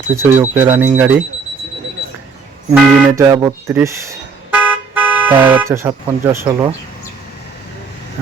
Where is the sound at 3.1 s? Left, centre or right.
Centre.